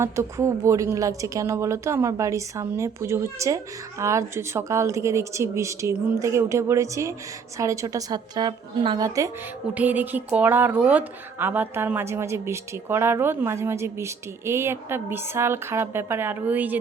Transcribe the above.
আমার তো খুব বোরিং লাগছে, কেন বলো তো? আমার বাড়ির সামনে পুজো হচ্ছে, আর সকাল থেকে দেখছি বৃষ্টি। ঘুম থেকে উঠে পড়েছি 6:30 7টা নাগাতে, উঠেই দেখি কড়া রোদ, আবার তার মাঝে মাঝে বৃষ্টি, কড়া রোদ, মাঝে মাঝে বৃষ্টি। এই একটা বিশাল খারাপ ব্যাপার। আর ওই যে।